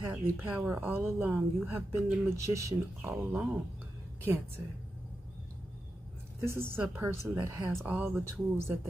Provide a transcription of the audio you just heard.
Had the power all along. You have been the magician all along, Cancer. This is a person that has all the tools that